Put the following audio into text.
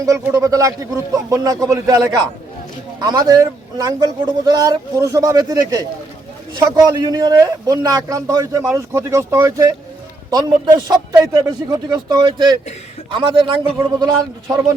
নাঙ্গলকোট উপজেলা একটি গুরুত্ব বন্যা কবলিত এলাকা। আমাদের নাঙ্গলকোট উপজেলার পৌরসভা ব্যতি রেখে সকল ইউনিয়নে বন্যা আক্রান্ত হয়েছে, মানুষ ক্ষতিগ্রস্ত হয়েছে। তন্মধ্যে সবচাইতে বেশি ক্ষতিগ্রস্ত হয়েছে আমাদের নাঙ্গলকোট উপজেলার।